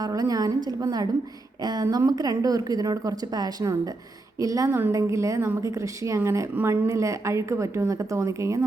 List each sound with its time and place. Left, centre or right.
0.0 s a woman's voice: right